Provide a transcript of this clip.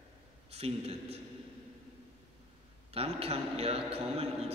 Findet. Dann kann er kommen und